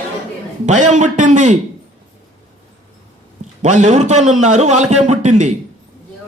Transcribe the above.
భయం పుట్టింది. వాళ్ళు ఎవరితోనున్నారు? వాళ్ళకేం పుట్టింది?